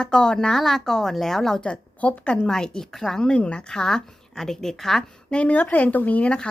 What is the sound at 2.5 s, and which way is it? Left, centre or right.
Speech, centre.